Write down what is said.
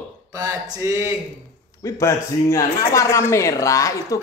Bajing. Wih bajingan, nah, warna merah itu.